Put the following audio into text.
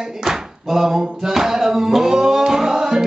Well, I want to have more.